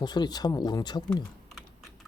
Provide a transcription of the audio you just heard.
목소리 참 우렁차군요.